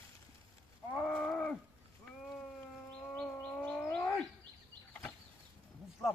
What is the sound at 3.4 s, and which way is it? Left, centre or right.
Bird, centre.